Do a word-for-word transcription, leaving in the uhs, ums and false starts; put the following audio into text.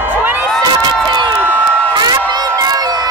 twenty seventeen. Happy New Year!